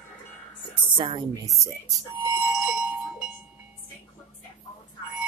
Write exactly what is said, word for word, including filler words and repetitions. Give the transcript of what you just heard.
What time is it?